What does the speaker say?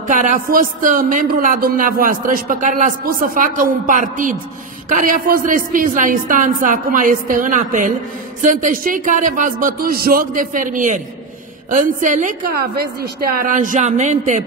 Care a fost membru la dumneavoastră și pe care l-a spus să facă un partid, care i-a fost respins la instanță, acum este în apel. Sunteți cei care v-ați bătut joc de fermieri. Înțeleg că aveți niște aranjamente.